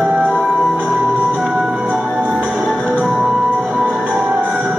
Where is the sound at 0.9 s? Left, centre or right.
Right.